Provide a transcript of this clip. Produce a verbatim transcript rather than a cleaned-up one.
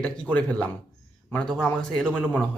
এটা কি করে ফেললাম, মানে তখন আমার কাছে এলোমেলো মনে হয়।